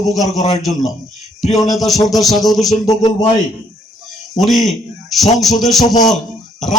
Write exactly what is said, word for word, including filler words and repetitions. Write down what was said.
উপকার করার জন্য। প্রিয় নেতা সর্দার সাখাওয়াত হোসেন বকুল ভাই, উনি সংসদে সফল।